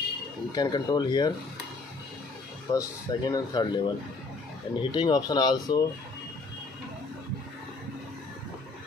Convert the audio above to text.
You can control here first, second and third level, and heating option also.